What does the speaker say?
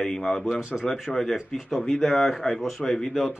Ale budem sa zlepšovať aj v týchto videách, aj vo svojej videotvorbe.